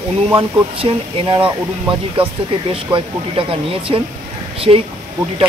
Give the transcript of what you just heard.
অনুমান করছেন এনারা অরূপ মাঝির কাছ থেকে বেশ কয়েক কোটি টাকা নিয়েছেন। সেই কোটি টাকা।